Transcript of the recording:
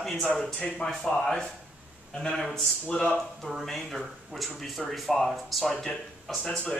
Means I would take my 5 and then I would split up the remainder, which would be 35. So I'd get, ostensibly.